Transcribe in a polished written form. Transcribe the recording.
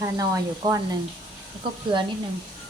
นออยู่ก้อนหนึ่งแล้วก็เกลือนิดนึง